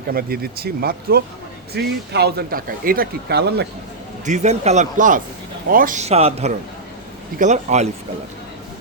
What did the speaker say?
আমরা দিয়ে দিচ্ছি মাত্র 3000 টাকায়। এটা কি কালার নাকি design? Colour plus অসাধারণ। কি কালার? আলিফ কালার।